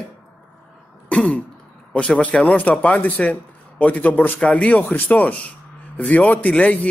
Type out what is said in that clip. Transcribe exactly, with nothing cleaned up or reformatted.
Ο Σεβαστιανός του απάντησε ότι τον προσκαλεί ο Χριστός, διότι λέγει